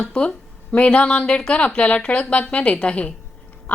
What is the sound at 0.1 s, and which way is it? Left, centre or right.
A woman's voice, left.